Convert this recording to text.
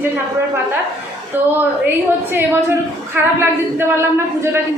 ঠাকুরের পাতা। তো এই হচ্ছে এবছর খারাপ লাগছে, দিতে পারলাম না পুজোটা, কিন্তু।